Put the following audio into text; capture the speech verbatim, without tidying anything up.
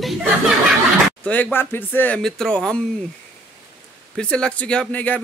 तो एक बार फिर से मित्रों हम फिर से लग चुके हैं अपने घर।